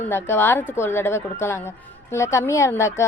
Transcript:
இருந்தாக்கா வாரத்துக்கு ஒரு தடவை கொடுக்கலாங்க. இல்லை கம்மியாக இருந்தாக்கா.